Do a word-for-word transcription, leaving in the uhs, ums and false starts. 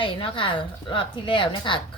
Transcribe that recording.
เนาะค่ะ รอบที่แล้วนะคะ